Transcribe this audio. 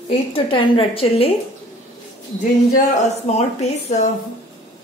8 to 10 red chili, ginger a small piece.